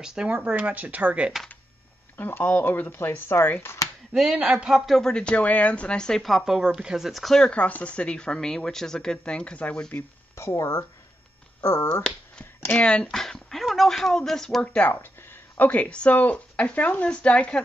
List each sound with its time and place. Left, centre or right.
0.0 s speech: centre
2.1 s speech: left
3.6 s speech: left
4.1 s speech: centre
4.9 s speech: centre
6.2 s speech: centre
7.5 s speech: left
10.3 s speech: left
11.9 s speech: centre
13.0 s speech: centre
14.6 s speech: left
15.5 s speech: left